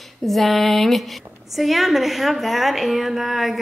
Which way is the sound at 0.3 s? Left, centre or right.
Centre.